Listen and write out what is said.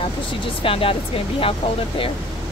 Because she just found out it's going to be how cold up there?